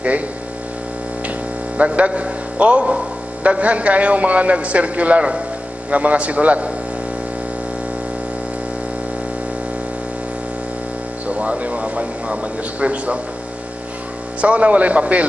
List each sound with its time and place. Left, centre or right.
1.8 s a man's voice: right
11.2 s a man's voice: right
14.4 s a man's voice: right